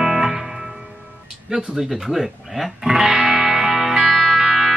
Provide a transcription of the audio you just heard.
では続いてグレコね。